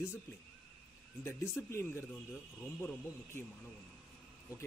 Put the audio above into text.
Discipline. இந்த டிசிப்ளின்ங்கிறது வந்து ரொம்ப ரொம்ப முக்கியமான ஒன்று. ஓகே.